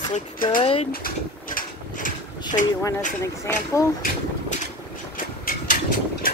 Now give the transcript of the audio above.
Look good. Show you one as an example.